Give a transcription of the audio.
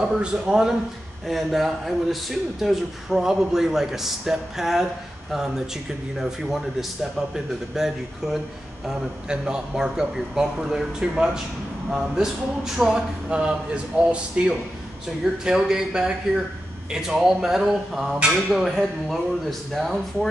Rubbers on them, and I would assume that those are probably like a step pad that you could, you know, if you wanted to step up into the bed, you could, and not mark up your bumper there too much. This whole truck is all steel. So your tailgate back here, it's all metal. We'll go ahead and lower this down for